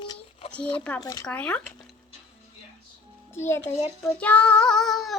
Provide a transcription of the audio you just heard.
뒤에 봐볼까요? 뒤에도 예쁘죠?